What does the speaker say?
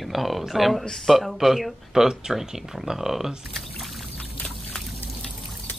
The hose. Oh, it was so cute. Both drinking from the hose.